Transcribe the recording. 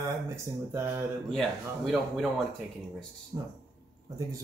Mixing with that. Yeah, we don't want to take any risks. No, I think it's.